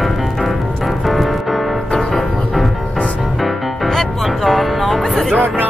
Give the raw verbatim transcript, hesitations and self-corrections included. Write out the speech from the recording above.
E buongiorno. Questo Buongiorno.